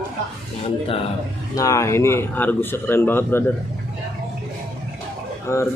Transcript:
Mantap. Nah, ini Argusnya keren banget, brother.